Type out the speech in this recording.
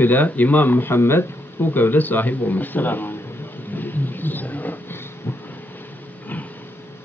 İmam Muhammed bu kavle sahip olmuştur.